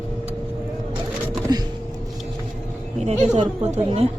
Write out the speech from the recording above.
ఇదైతే సరిపోతుంది.